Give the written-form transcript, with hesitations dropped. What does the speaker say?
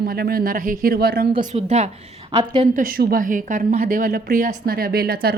तुम्हाला मिळणार आहे. हिरवा रंगसुद्धा अत्यंत शुभ आहे, कारण महादेवाला प्रिय असणाऱ्या बेलाचा.